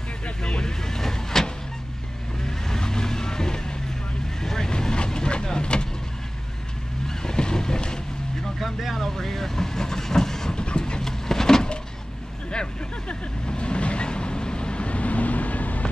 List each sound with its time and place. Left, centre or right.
0.4 s vehicle: centre
7.1 s vehicle: centre
8.5 s vehicle: centre
10.6 s vehicle: left
11.0 s a sound: centre
13.1 s vehicle: left